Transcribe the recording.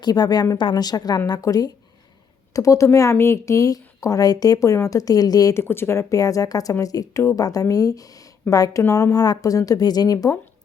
কিভাবে আমি পালং শাক রান্না করি। তো প্রথমে আমি একটি কড়াইতে পরিমাণমতো তেল দিয়ে এতে কুচি করা পেঁয়াজ আর কাঁচামরিচ একটু বাদামি বা একটু নরম হওয়ার আগ পর্যন্ত ভেজে নিব।